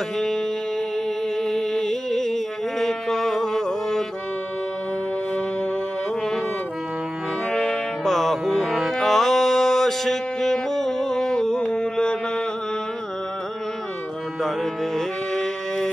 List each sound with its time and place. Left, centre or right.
1.4 s music: centre
7.5 s music: left
8.0 s music: centre; by 12.2 s left
14.4 s music: centre